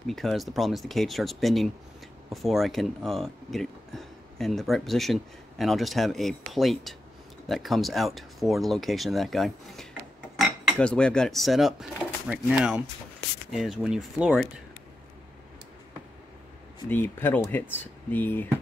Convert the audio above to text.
because the problem is the cage starts bending before I can get it in the right position, and I'll just have a plate that comes out for the location of that guy. Because the way I've got it set up right now is when you floor it, the pedal hits the